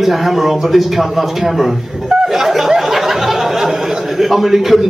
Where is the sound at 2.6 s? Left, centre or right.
Centre.